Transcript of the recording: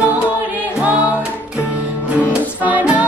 Hoi.